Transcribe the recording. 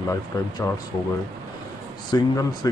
Life time charts हो गए, single.